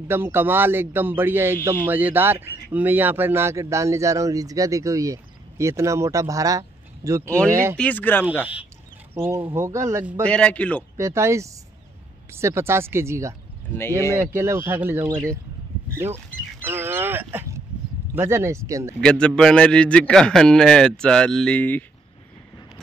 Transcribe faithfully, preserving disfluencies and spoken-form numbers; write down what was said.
एकदम कमाल, एकदम बढ़िया, एकदम मज़ेदार। मैं यहाँ पर ना डालने जा रहा हूँ रिजका। देखो ये ये इतना मोटा भारा जो कि है तीस ग्राम का वो होगा लगभग तेरह किलो, पैंतालीस से पचास के जी का। नहीं, ये मैं अकेला उठा के ले जाऊंगा। देख देखो वजन है इसके अंदर। गजबन रिजका ने चाली।